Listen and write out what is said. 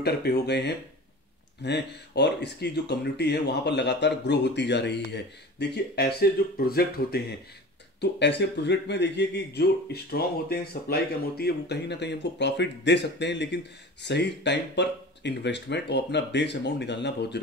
Twitter पे हो गए हैं और इसकी जो कम्युनिटी है वहाँ पर लगातार ग्रो होती जा रही है। देखिए ऐसे जो प्रोजेक्ट होते हैं तो ऐसे प्रोजेक्ट में देखिए कि जो स्ट्रांग होते हैं, सप्लाई कम होती है, वो कहीं ना कहीं हमको प्रॉफिट दे सकते हैं, लेकिन सही टाइम पर इन्वेस्टमेंट और अपना बेस अमाउंट निकालना बहुत जरूरी।